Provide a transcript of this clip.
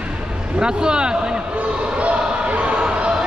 Бросок!